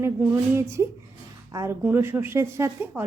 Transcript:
গুঁড়ো নিয়েছি, আর গুঁড়ো সর্ষের সাথে।